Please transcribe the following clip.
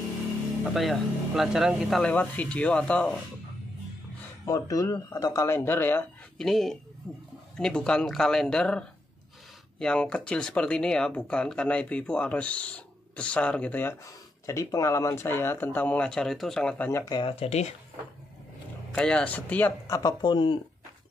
Apa ya, pelajaran kita lewat video atau modul atau kalender ya. Ini bukan kalender yang kecil seperti ini ya, bukan, karena ibu-ibu harus besar gitu ya. Jadi pengalaman saya tentang mengajar itu sangat banyak ya. Jadi kayak setiap apapun.